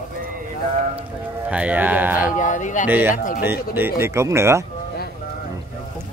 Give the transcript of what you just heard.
Thầy đi cúng nữa.